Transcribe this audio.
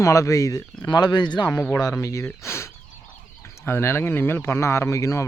மழை பெய்யுது. மழை பெஞ்சிச்சுன்னா அம்மை போட ஆரம்பிக்குது. அதனாலங்க இனிமேல் பண்ண ஆரம்பிக்கணும்.